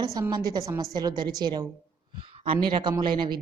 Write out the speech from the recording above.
సంబంధిత సమస్యలు దరిచేరవు. అన్ని రకములైన.